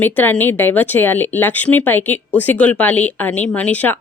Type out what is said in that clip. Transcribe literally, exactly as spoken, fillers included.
మిత్రాన్ని divert చేయాలి, లక్ష్మి పైకి ఉసిగొల్పాలి అని మనీషా.